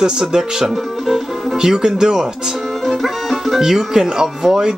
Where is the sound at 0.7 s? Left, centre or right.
Centre.